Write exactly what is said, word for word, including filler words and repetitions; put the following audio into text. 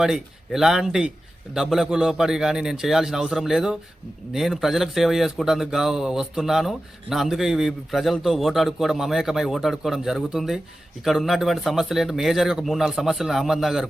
పడి ఎలాంటి డబ్బులకు లోపడి కానీ నేను చేయాల్సిన అవసరం లేదు. నేను ప్రజలకు సేవ చేసుకుంటేందుకు గా- వస్తున్నాను. నా అందుకే ఇవి ప్రజలతో ఓటు అడుక్కోవడం, మమేకమై ఓటు అడుక్కోవడం జరుగుతుంది. ఇక్కడ ఉన్నటువంటి సమస్యలు ఏంటంటే, మేజర్గా ఒక మూడు నాలుగు సమస్యలు అహ్మద్ నగర్.